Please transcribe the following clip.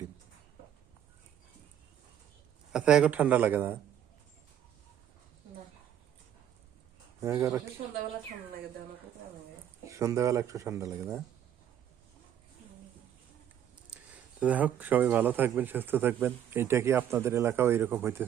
আচ্ছা, এখন ঠান্ডা লাগে না? না। সন্ধ্যাবেলা ঠান্ডা লাগে, দেও না কোথায় লাগে। সন্ধ্যাবেলা একটু ঠান্ডা লাগে না? তো যাই হোক, সবাই ভালো থাকবেন, সুস্থ থাকবেন। এটা কি আপনাদের এলাকাও এরকম হইতেছে?